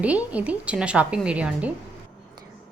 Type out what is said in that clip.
ఇది చిన్న shopping video అండి.